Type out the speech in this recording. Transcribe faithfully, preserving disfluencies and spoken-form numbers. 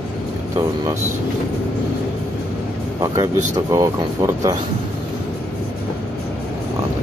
Это у нас пока без такого комфорта. Ладно.